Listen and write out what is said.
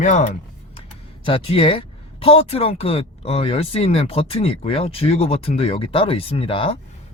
자, 뒤에 파워 트렁크 열 수 있는 버튼이 있고요. 주유구 버튼도 여기 따로 있습니다.